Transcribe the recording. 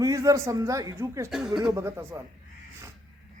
तुम्ही जर समजा एज्युकेशनल व्हिडिओ बघत असाल.